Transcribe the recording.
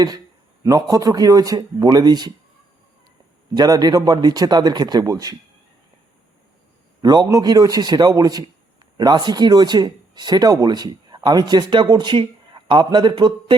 নক্ষত্র কী রয়েছে বলে দিয়েছি, যারা date of birth দিচ্ছে তাদের ক্ষেত্রে বলছি। লগ্ন কী রয়েছে সেটাও বলেছি, রাশি কী রয়েছে সেটাও বলেছি। আমি চেষ্টা করছি আপনাদের প্রত্যেক।